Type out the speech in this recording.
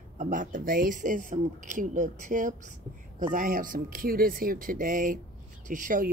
About the vases, some cute little tips, because I have some cuties here today to show you.